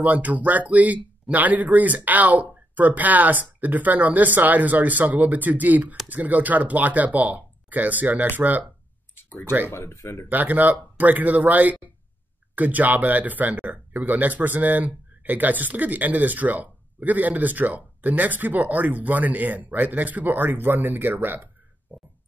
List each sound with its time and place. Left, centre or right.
0.0 s speech: right
9.7 s speech: left
9.9 s speech: left
10.3 s speech: right
21.9 s music: right